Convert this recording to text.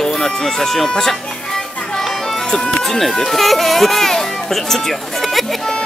ドーナツの写真をパシャ。ちょっと映んないで。こっちパシャ。ちょっとや。